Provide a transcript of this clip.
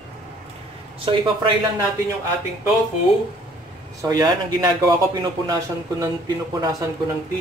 So, ipa-fry lang natin yung ating tofu. So, yan. Ang ginagawa ko, pinupunasan ko ng.